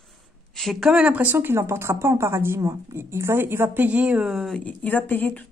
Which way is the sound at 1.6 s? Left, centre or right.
Right.